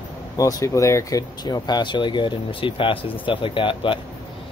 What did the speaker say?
Most people there could, you know, pass really good and receive passes and stuff like that. But